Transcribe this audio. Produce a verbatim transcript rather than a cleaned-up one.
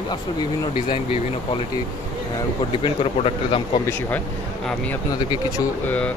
আসলে বিভিন্ন ডিজাইন, বিভিন্ন কোয়ালিটি উপর ডিপেন্ড করে প্রোডাক্টের দাম কম বেশি হয়। আমি আপনাদেরকে কিছু।